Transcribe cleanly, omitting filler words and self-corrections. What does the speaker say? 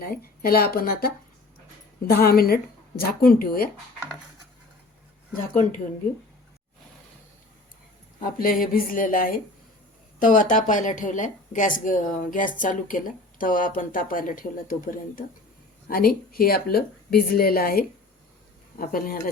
आहे. ह्याला आपण आता 10 मिनिट झाकून ठेवूया. झाकून ठेवून घेऊ. आपले हे भिजलेलं आहे. तवा तापायला ठेवला आहे. गॅस चालू केला. तवा आपण तापायला ठेवला तोपर्यंत आणि हे आपलं भिजलेलं आहे. आपण ह्याला.